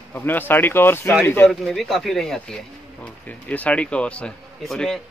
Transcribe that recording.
अपने पास sari covers sari cover में भी काफी रेंज आती है। ओके, ये साड़ी कवर्स है। इसमें।